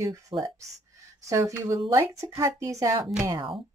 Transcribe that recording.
Flips. So if you would like to cut these out now,